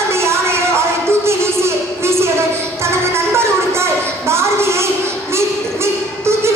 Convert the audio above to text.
அந்த யானையோ அதை தூக்கி வீசியது. தனது நண்பர் உடுத்த பாரதியை தூக்கி.